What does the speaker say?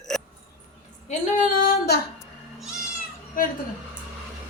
என்ன வேணும்? இந்தா போய் எடுத்துக்க.